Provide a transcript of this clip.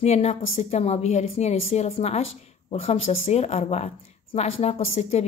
2 ناقص 6 ما بيها، الاثنين يصير 12 والخمسة تصير 4. 12 ناقص 6.